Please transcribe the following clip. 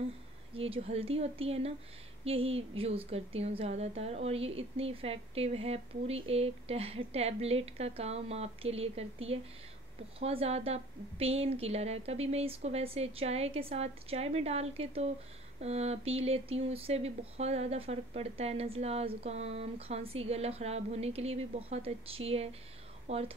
ये जो हल्दी होती है ना, यही यूज़ करती हूँ ज़्यादातर। और ये इतनी इफ़ेक्टिव है, पूरी एक टैबलेट का काम आपके लिए करती है। बहुत ज़्यादा पेन किलर है। कभी मैं इसको वैसे चाय के साथ, चाय में डाल के तो पी लेती हूँ, उससे भी बहुत ज़्यादा फ़र्क पड़ता है। नज़ला, ज़ुकाम, खांसी, गला ख़राब होने के लिए भी बहुत अच्छी है। और।